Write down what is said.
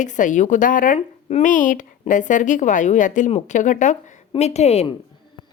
संयुग उदाहरण मीठ. नैसर्गिक वायू यातील मुख्य घटक मिथेन.